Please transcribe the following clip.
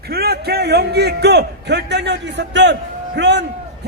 그렇게 용기 있고 결단력이 있었던 그런.